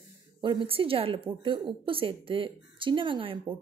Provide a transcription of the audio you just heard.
ஒரு மிக்சி ஜாரில் போட்டு உப்பு சேர்த்து சின்ன வெங்காயம் போட்டு.